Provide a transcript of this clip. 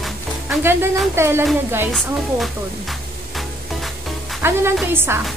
Ang ganda ng tela niya, guys. Ang cotton. Ano lang to isa?